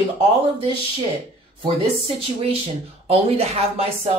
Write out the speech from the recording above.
All of this shit for this situation only to have myself.